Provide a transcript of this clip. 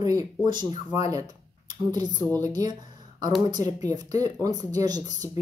Очень хвалят нутрициологи, ароматерапевты. Он содержит в себе